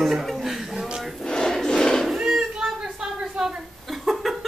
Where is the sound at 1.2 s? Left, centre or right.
Centre.